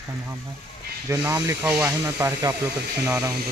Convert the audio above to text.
का नाम है, जो नाम लिखा हुआ है मैं पढ़ के आप लोग को सुना रहा हूँ।